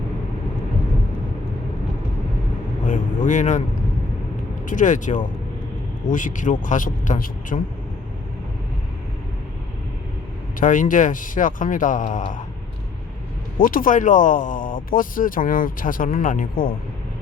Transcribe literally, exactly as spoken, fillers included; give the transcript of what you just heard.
아유, 여기는 줄여야죠. 오십 킬로미터 과속 단속 중. 자, 이제 시작합니다. 오토파일럿 버스 정용 차선은 아니고.